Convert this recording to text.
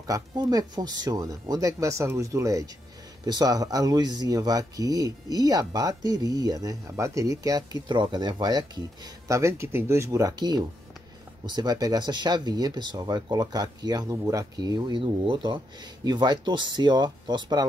Como é que funciona? Onde é que vai essa luz do LED? Pessoal, a luzinha vai aqui e a bateria, né? A bateria que é a que troca, né? Vai aqui. Tá vendo que tem dois buraquinhos? Você vai pegar essa chavinha, pessoal, vai colocar aqui, ó, no buraquinho e no outro, ó, e vai torcer, ó, torce para